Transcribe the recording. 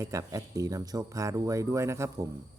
ให้กับแอดตีนำโชคพารวยด้วยนะครับผม